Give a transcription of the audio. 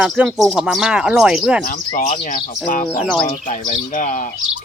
เครื่องปรุงของมาม่าอร่อยเพื่อน น้ำซอสไงของปลา เอออร่อย ใส่ไปมันก็